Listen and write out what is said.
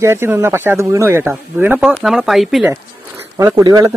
വിചാരിച്ച് നിന്ന, പക്ഷെ അത് വീണു പോയി കേട്ടോ. വീണപ്പോ നമ്മളെ പൈപ്പില്ലേ, നമ്മളെ കുടിവെള്ളത്തിന്.